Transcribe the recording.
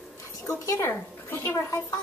Go get her. Go give her a high five.